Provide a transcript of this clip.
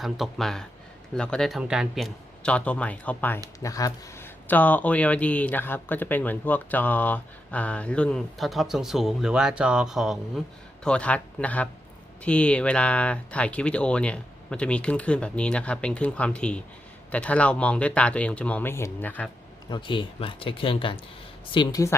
ทำตกมา เราก็ได้ทำการเปลี่ยนจอตัวใหม่เข้าไปนะครับ จอ OLED นะครับ ก็จะเป็นเหมือนพวกจอ รุ่นท็อปๆสูงๆ หรือว่าจอของโทรทัศน์นะครับ ที่เวลาถ่ายคลิปวิดีโอเนี่ย มันจะมีคลื่นๆแบบนี้นะครับ เป็นคลื่นความถี่ แต่ถ้าเรามองด้วยตาตัวเองจะมองไม่เห็นนะครับ โอเค มาเช็คเครื่องกัน ซิมที่ใส่